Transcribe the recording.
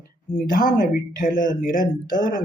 निधान विठ्ठल निरंतर.